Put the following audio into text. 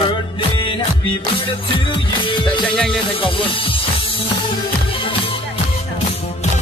Chạy nhanh lên thành cọc luôn.